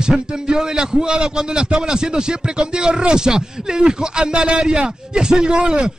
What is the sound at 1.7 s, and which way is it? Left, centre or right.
A man's voice, centre.